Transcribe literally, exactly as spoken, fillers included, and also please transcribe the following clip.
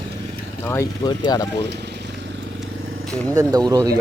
நாய் வேட்டையாட போகுது. எந்தெந்த உருவ.